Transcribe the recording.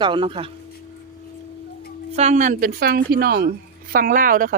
ก่าเนาะค่ะ ฝั่งนั้นเป็นฝั่งพี่น้องฝั่งลาวเด้อค่ะ